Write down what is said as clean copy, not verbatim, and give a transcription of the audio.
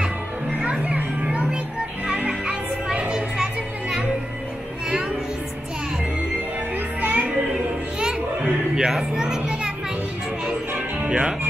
That was a really good pirate at finding treasure, but now he's dead. Who's dead? Him. Yeah. He's really good at finding treasure. Yeah.